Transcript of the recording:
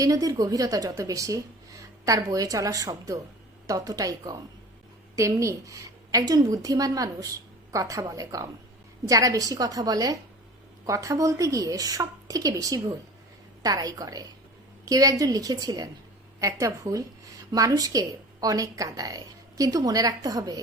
নদীর গভীরতা যত বেশি, তার বয়ে চলার শব্দ ততটাই কম। তেমনি একজন বুদ্ধিমান মানুষ কথা বলে কম। যারা বেশি কথা বলে, কথা বলতে গিয়ে সব থেকে বেশি ভুল তারাই করে। কেউ একজন লিখেছিলেন, একটা ভুল মানুষকে অনেক কাঁদায়, কিন্তু মনে রাখতে হবে।